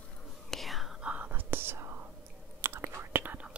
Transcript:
Yeah, oh, that's so unfortunate. I'm